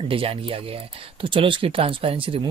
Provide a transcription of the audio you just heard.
Design किया गया है। तो चलो इसकी ट्रांसपेरेंसी रिमूव।